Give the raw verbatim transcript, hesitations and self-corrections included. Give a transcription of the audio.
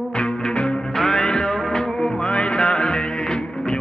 I know my darling.